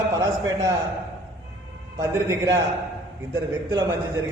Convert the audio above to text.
పలాసపేట పందిరి దగ్గర ఇద్దరు వ్యక్తుల మధ్య జరిగిన.